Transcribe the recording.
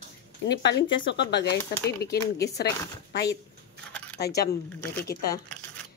Ini paling saya suka bah, guys, tapi bikin gesrek, pahit, tajam. Jadi kita